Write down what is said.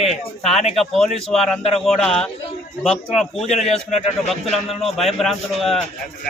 స్థానిక పోలీసు వారందరూ కూడా భక్తుల పూజలు చేసుకునేటువంటి భక్తులందరూ భయభ్రాంతులుగా.